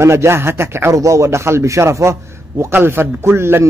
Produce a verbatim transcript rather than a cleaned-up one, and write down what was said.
أنا جاهتك عرضه ودخل بشرفه وقلفد كل.